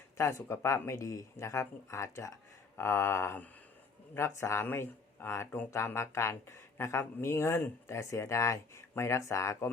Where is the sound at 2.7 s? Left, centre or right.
Left.